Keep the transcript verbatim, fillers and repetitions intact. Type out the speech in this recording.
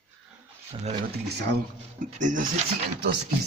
Han de haber utilizado desde hace cientos y